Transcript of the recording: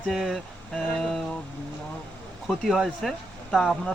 যে ক্ষতি হয়েছে তা আমরা।